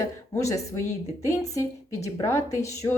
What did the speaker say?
Може своїй дитинці підібрати, що.